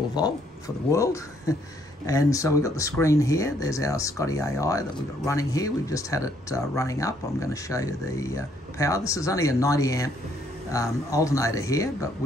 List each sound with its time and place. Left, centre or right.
0.2 s speech: centre